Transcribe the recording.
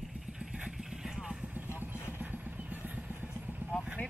ออกคลิป